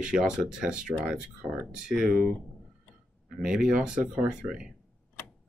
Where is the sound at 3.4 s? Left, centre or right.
Centre.